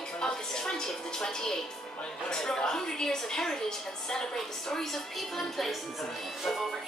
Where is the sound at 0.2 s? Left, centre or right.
Centre.